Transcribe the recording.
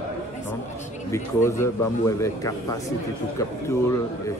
No? Because bamboo have a capacity to capture